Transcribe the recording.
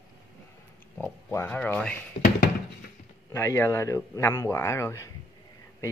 Một quả rồi. Nãy giờ là được 5 quả rồi. Bây